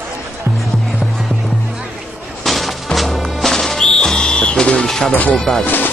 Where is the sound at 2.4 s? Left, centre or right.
Centre.